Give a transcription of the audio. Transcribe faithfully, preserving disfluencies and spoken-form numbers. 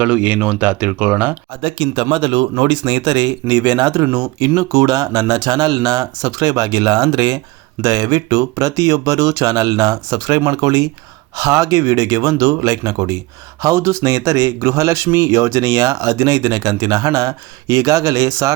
ಏನು ಅಂತ ತಿಳ್ಕೊಳ್ಳೋಣ. ಅದಕ್ಕಿಂತ ಮೊದಲು ನೋಡಿ ಸ್ನೇಹಿತರೆ, ನೀವೇನಾದ್ರೂ ಇನ್ನೂ ಕೂಡ ನನ್ನ ಚಾನಲ್ನ ಸಬ್ಸ್ಕ್ರೈಬ್ ಆಗಿಲ್ಲ ಅಂದರೆ ದಯವಿಟ್ಟು ಪ್ರತಿಯೊಬ್ಬರೂ ಚಾನಲ್ನ ಸಬ್ಸ್ಕ್ರೈಬ್ ಮಾಡ್ಕೊಳ್ಳಿ, ಹಾಗೆ ವಿಡಿಯೋಗೆ ಒಂದು ಲೈಕ್ನ ಕೊಡಿ. ಹೌದು ಸ್ನೇಹಿತರೆ, ಗೃಹಲಕ್ಷ್ಮಿ ಯೋಜನೆಯ ಹದಿನೈದನೇ ಕಂತಿನ ಹಣ ಈಗಾಗಲೇ.